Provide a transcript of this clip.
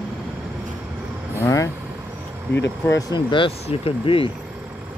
All right? Be the person best you could be.